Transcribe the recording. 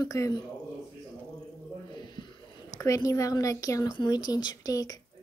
Oké. Ik weet niet waarom dat ik hier nog moeite in spreek.